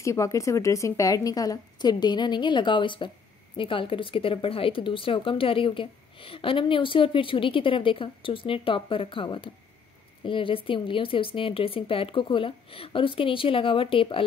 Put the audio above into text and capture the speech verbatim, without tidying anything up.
की पॉकेट से वो ड्रेसिंग पैड निकाला। सिर्फ देना नहीं है, लगाओ इस पर। निकाल कर उसकी तरफ बढ़ाई तो दूसरा हुक्म जारी हो गया। अनम ने उसे और फिर छुरी की तरफ देखा जो उसने टॉप पर रखा हुआ था। लरज़ती उंगलियों से उसने ड्रेसिंग पैड को खोला और उसके नीचे लगा हुआ टेप।